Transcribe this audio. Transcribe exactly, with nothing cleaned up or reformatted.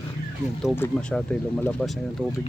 Yung tubig, masate, lumalabas na yung tubig.